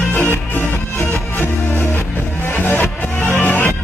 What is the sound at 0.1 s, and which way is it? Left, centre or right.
Music, left.